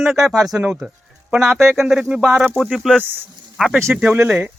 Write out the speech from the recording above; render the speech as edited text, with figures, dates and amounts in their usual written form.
काय फारसं नव्हतं, पण आता एकंदरीत मी 12 पोती प्लस अपेक्षित ठेवलेलं आहे.